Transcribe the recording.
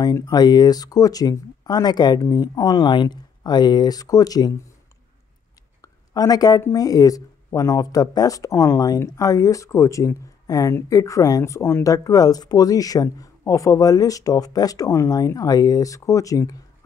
IAS Coaching, Unacademy Online IAS Coaching. Unacademy is one of the best online IAS coaching and it ranks on the 12th position of our list of best online IAS coaching.